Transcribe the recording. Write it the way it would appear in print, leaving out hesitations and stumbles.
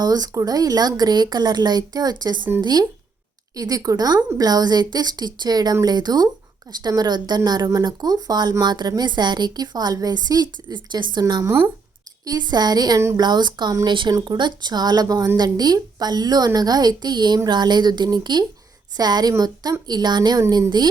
Blouse కూడా ఇలా grey కలర్లో అయితే వచ్చేసింది. ఇది కూడా బ్లౌజ్ అయితే స్టిచ్ చేయడం లేదు, కస్టమర్ వద్దన్నారు. మనకు ఫాల్ మాత్రమే శారీకి ఫాల్ వేసి ఇచ్చేస్తున్నాము. ఈ శారీ and blouse combination కూడా చాలా బాగుందండి. పళ్ళు అనగా అయితే ఏం రాలేదు దీనికి, శారీ మొత్తం ఇలానే ఉన్నింది.